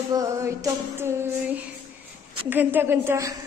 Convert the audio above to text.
Bai toktwi. Ganta ganta.